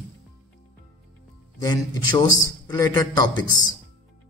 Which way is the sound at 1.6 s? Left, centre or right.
Centre.